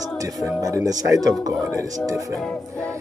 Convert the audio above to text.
Different, but in the sight of God, it is different.